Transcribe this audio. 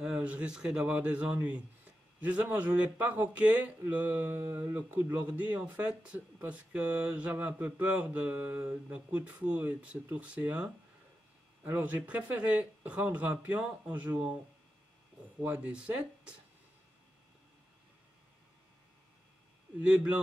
Je risquerais d'avoir des ennuis. Justement, je voulais pas roquer le coup de l'ordi en fait, parce que j'avais un peu peur d'un coup de fou et de ce tour C1. Alors j'ai préféré rendre un pion en jouant roi D7. Les blancs